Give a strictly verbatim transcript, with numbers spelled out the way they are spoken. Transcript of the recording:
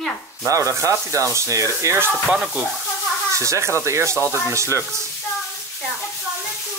Ja. Nou, daar gaat hij, dames en heren. De eerste pannenkoek. Ze zeggen dat de eerste altijd mislukt. Ja.